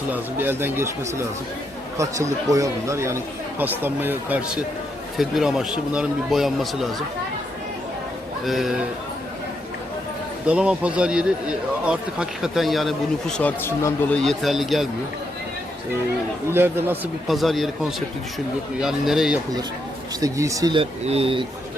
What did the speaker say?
Lazım, bir elden geçmesi lazım. Kaç yıllık boya bunlar. Yani paslanmaya karşı tedbir amaçlı bunların bir boyanması lazım. Dalaman Pazar yeri artık hakikaten yani bu nüfus artışından dolayı yeterli gelmiyor. İleride nasıl bir pazar yeri konsepti düşünülür? Yani nereye yapılır? İşte giysiyle.